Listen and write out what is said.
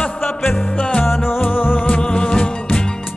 Θα πεθάνω.